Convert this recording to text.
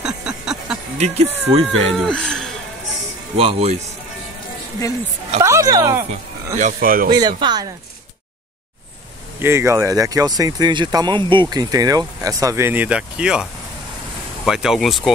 O que que foi, velho? O arroz. Delícia. A Para! Farofa. E a farofa. William, para. E aí, galera, aqui é o centrinho de Itamambuca, entendeu? Essa avenida aqui, ó. Vai ter alguns